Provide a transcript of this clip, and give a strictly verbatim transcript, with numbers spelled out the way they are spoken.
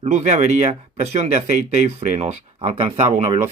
luz de avería, presión de aceite y frenos. Alcanzaba una velocidad